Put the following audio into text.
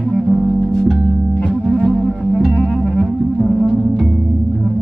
(no speech)